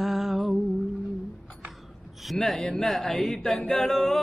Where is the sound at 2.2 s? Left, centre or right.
Centre.